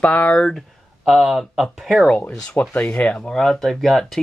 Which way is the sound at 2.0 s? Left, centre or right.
Left.